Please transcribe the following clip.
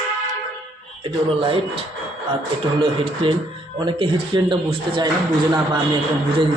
এটা হলো লাইট আর এটা হলো হিট ক্লিন। অনেকে হিট ক্লিনটা বুঝতে চায় না, বুঝে না, বা আমি একদম বুঝে।